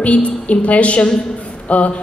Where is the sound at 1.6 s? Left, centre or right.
Left.